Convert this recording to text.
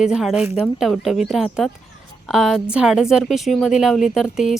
झाडं एकदम टवटवीत राहतात. झाडं जर पिशवीमध्ये लावली तर ते.